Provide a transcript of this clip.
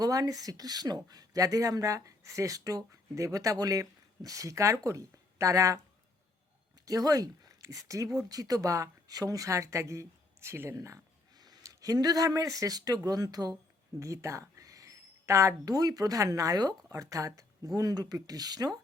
ভগবান শ্রীকৃষ্ণ, যাদের আমরা শ্রেষ্ঠ দেবতা বলে স্বীকার করি, তারা কেহই স্ত্রীবর্জিত বা সংসার ত্যাগী ছিলেন না। হিন্দু ধর্মের শ্রেষ্ঠ গ্রন্থ গীতা, তার দুই প্রধান নায়ক অর্থাৎ গুণরূপী কৃষ্ণ।